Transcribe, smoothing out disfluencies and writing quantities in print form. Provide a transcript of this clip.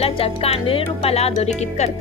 कान्हेरी रूपाला अधोरेखित करतात.